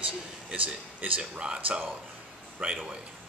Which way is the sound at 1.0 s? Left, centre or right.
Right.